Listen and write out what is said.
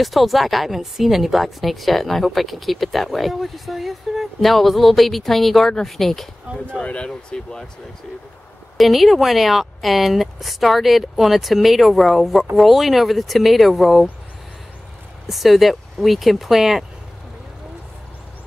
Just told Zach I haven't seen any black snakes yet, and I hope I can keep it that way. You know what you saw yesterday? No, it was a little baby tiny gardener snake. Oh, That's all right, I don't see black snakes either. Anita went out and started on a tomato row, rolling over the tomato row so that we can plant.